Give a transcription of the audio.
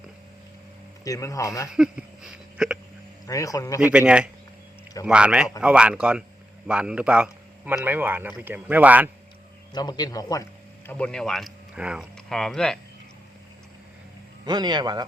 กลิ่นมันหอมนะ อันนี้คนไม่ค่อย นี่เป็นไง หวานไหม เอาหวานก่อน หวานหรือเปล่า มันไม่หวานนะพี่เกม ไม่หวาน เรามากินหัวขวนข้างบนเนี่ยหวาน อ้าว หอมด้วย เออนี่ไงหวานแล้ว